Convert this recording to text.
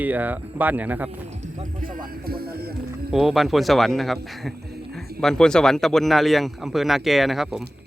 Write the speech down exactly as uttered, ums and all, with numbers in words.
เอ่อบ้านอย่างนะครับ บ้านพลสวรรค์ตำบลนาเรียง โอ้บ้านโพนสวรรค์นะครับ บ้านโพนสวรรค์ตำบลนาเลียงอำเภอนาแกนะครับผม